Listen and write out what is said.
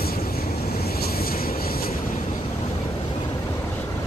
(no speech)